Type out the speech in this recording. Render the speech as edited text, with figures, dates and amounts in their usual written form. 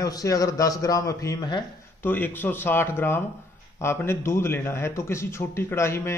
उससे अगर 10 ग्राम अफीम है तो 160 ग्राम आपने दूध लेना है। तो किसी छोटी कढ़ाई में।